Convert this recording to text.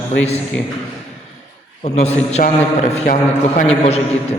Близькі, односельчани, парафіяни, кохані Божі діти.